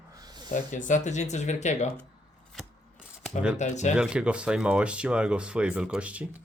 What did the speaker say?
Tak jest, za tydzień coś wielkiego. Pamiętajcie. Wielkiego w swojej małości, małego w swojej wielkości.